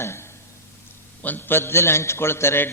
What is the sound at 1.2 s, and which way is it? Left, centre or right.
A man's voice, left.